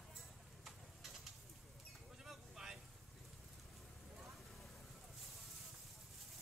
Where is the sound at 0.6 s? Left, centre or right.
Centre.